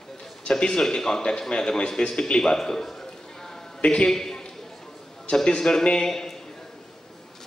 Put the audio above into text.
छत्तीसगढ़ के कॉन्टेक्स्ट में अगर मैं स्पेसिफिकली बात करूं, देखिए छत्तीसगढ़ में।